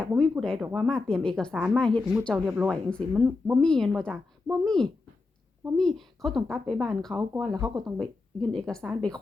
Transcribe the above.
บ่มีผู้ใดดอกว่ามาเตรียมเอกสารมาเฮ็ดให้หมู่เจ้าเรียบร้อยจั่งซี้มันบ่มีแม่นบ่จ้ะบ่มี บ่มีเขาต้องกลับไปบ้านเขาก่อนแล้วเขาก็ต้องไปยื่นเอกสารไป